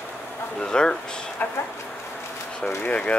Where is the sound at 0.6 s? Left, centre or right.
Centre.